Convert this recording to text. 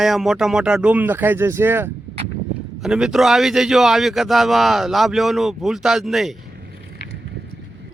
અહીંયા મોટા મોટા ડૂમ નખાઈ જશે. અને મિત્રો, આવી જજો, આવી કથામાં લાભ લેવાનું ભૂલતા જ નહીં.